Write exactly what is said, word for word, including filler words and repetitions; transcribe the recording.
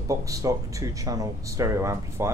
Box stock two channel stereo amplifier.